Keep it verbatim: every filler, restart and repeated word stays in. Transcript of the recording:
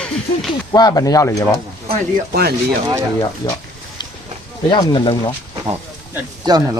ကွာဘယ်နှစ်ယောက်လဲရေဘော ပွိုင့်လေးပွိုင့်လေးယောက် လေးယောက်ယောက်တယောက်နှစ်လုံးနော် ဟုတ်ကြောက်နှ